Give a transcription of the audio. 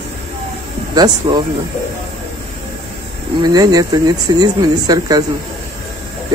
Дословно. У меня нету ни цинизма, ни сарказма.